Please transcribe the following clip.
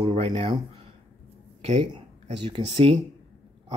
Right now. Okay, as you can see,